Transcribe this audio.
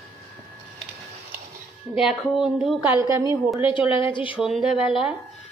দেখো বন্ধু, কালকে আমি হোটেলে চলে গেছি সন্ধেবেলা।